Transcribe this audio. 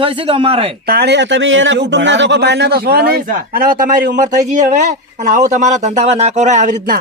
થાય છે કે અમારે? તાણી તમે એના કુટુંબના તો કોઈ બહારના તો છો નહીં. અને હવે તમારી ઉંમર થઈ ગઈ હવે, અને આવો તમારા ધંધા ના કરો આવી રીતના.